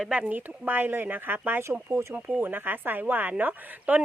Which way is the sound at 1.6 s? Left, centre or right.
Right.